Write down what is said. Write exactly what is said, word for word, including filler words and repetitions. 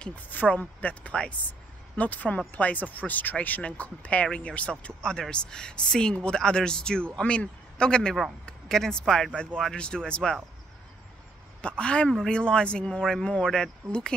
From that place, not from a place of frustration and comparing yourself to others, seeing what others do. I mean, don't get me wrong, get inspired by what others do as well. But I'm realizing more and more that looking